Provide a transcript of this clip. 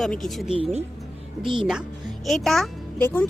আমি কিছু দিইনি, দিই না। এটা দেখুন।